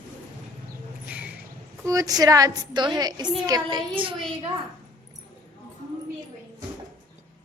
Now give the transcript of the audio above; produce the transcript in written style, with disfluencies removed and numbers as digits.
कुछ राज तो है इसके वाला ही पीछे. रोएगा, हम भी रोएंगे.